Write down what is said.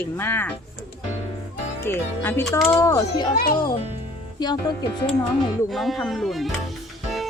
ก่งมาก เก็บอ่ะพี่โต้พี่ออโต้ พี่ออโต้เก็บช่วยน้องหน่อยลูกน้องทำหล่น